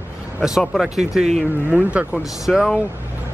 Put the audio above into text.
É só para quem tem muita condição?